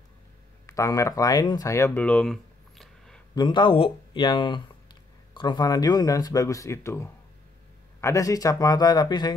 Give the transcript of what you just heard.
Tang merek lain saya belum tahu yang chrome vanadium dan sebagus itu. Ada sih cap mata, tapi saya